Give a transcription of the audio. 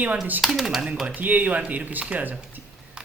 한테 시키는 게 맞는 거예요. DAO한테 이렇게 시켜야죠.